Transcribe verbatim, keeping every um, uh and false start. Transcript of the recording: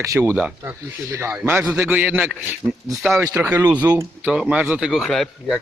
Jak się uda. Tak mi się wydaje. Masz do tego jednak, dostałeś trochę luzu, to masz do tego chleb, jak